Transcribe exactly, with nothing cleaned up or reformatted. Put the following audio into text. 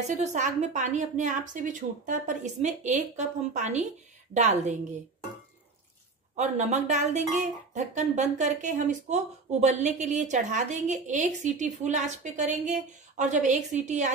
वैसे तो साग में पानी अपने आप से भी छूटता है, पर इसमें एक कप हम पानी डाल देंगे और नमक डाल देंगे। ढक्कन बंद करके हम इसको उबलने के लिए चढ़ा देंगे। एक सीटी फुल आंच पे करेंगे और जब एक सीटी आ।